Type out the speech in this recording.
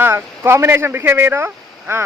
Combination behave ചെയ്തോ? ആ.